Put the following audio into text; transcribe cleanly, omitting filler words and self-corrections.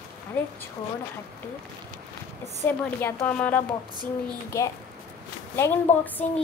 अरे छोड़ हट, इससे बढ़िया तो हमारा बॉक्सिंग लीग है। लेकिन बॉक्सिंग।